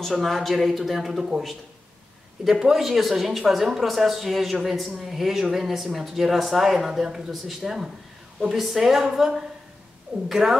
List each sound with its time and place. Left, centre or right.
0.0 s speech: centre